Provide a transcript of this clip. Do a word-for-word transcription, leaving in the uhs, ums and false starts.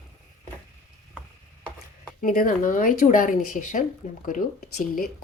ഇനി ഇത് നന്നായി ചൂടാറിയതിന് ശേഷം നമുക്കൊരു ചില്ല്.